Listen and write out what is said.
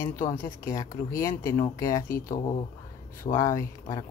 Entonces queda crujiente, no queda así todo suave. Para